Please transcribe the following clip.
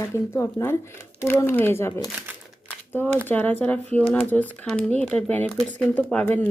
কিন্তু আপনার পূরণ হয়ে যাবে। তো যারা যারা ফিওনা জুস খাননি, এটার বেনিফিটস কিন্তু পাবেন।